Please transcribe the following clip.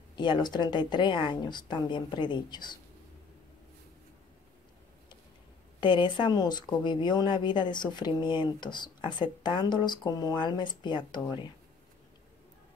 Y a los 33 años también predichos. Teresa Musco vivió una vida de sufrimientos, aceptándolos como alma expiatoria.